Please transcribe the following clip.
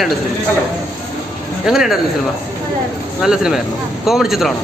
എങ്ങനെയുണ്ടായിരുന്നു സിനിമ? നല്ല സിനിമയായിരുന്നു. കോമഡി ചിത്രമാണോ?